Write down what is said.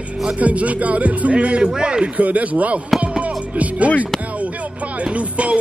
I can't drink all that 2 liter because that's raw. The streets hour, that new four.